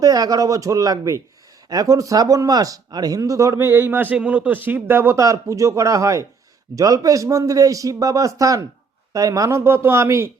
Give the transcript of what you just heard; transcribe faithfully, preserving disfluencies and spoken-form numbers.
এগারো বছর লাগবে। এখন শ্রাবণ মাস, আর হিন্দু ধর্মে এই মাসে মূলত শিব দেবতার পুজো করা হয়। জল্পেশ মন্দিরে এই শিব বাবা স্থান, তাই মানবত আমি।